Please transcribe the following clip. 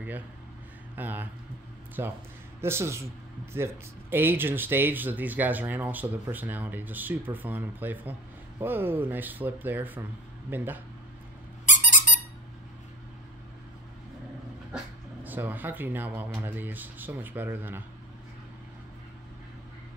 We go. So this is the age and stage that these guys are in. Also their personality, just super fun and playful. Whoa, nice flip there from Binda. So how could you not want one of these? So much better than a